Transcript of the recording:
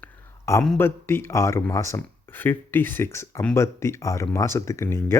56 மாதம், 56, 56 மாதத்துக்கு நீங்கள்.